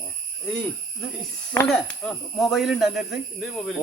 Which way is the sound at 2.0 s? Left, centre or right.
Centre.